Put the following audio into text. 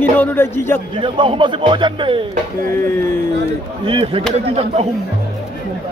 Ngi noonu de Djidjack. Djidjack Bakhoum a sipa o jan de. I xeke de Djidjack Bakhoum.